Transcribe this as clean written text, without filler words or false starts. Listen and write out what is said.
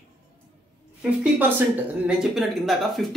50% నేను చెప్పినట్టు ఇందాక 50.